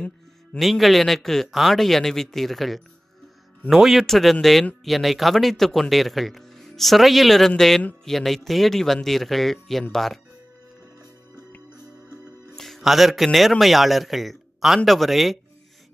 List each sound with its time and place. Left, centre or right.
0.6 s speech: centre
11.7 s music: left
12.5 s a man's voice: centre